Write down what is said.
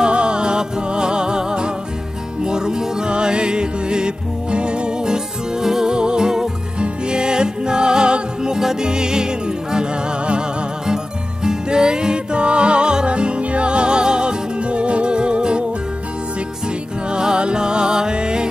Murmuray to'y pusok, yet nagmukadin ala, deytaran yag mo, siksika laeng.